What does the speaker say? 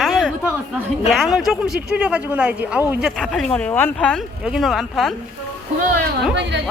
못하겠어. 양을 조금씩 줄여가지고 놔야지. 아우, 이제 다 팔린 거네요. 완판. 여기는 완판. 고마워요. 완판이라니.